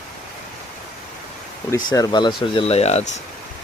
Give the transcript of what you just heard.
উড়িষ্যার বালেশ্বর জেলায় আজ।